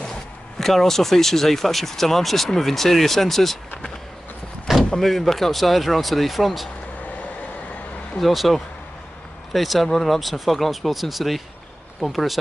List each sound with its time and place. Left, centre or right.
0.6 s speech: centre
4.9 s speech: centre
8.2 s speech: centre